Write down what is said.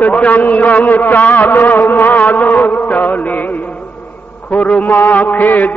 জঙ্গম টালো মালো টালে, খোরমা।